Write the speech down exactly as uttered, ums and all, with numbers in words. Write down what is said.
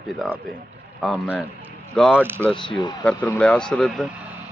பிதாவே, ஆமென். God bless you. கர்த்தர் உங்களை ஆசீர்வதித்து.